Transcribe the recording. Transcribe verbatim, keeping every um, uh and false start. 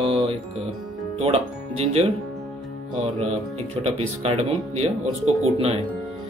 एक थोड़ा जिंजर और एक छोटा पीस कार्डमम लिया और उसको कूटना है।